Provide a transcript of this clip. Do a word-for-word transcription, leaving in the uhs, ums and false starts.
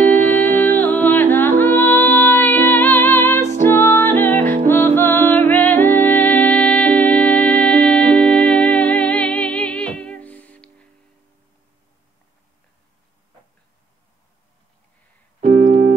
Are the highest honor of our race.